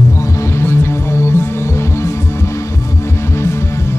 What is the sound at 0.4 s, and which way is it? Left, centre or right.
Music, left.